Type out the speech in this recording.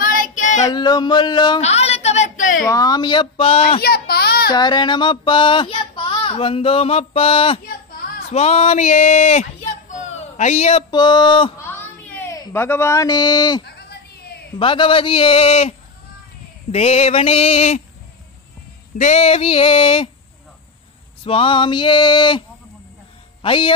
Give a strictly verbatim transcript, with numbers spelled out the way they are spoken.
கல்லும் முள்ளும் சுவாமியப்பா சரணமப்பா வந்தோமப்பா சுவாமியே ஐயப்போ பகவானே பகவதியே தேவனே தேவியே சுவாமியே ஐய.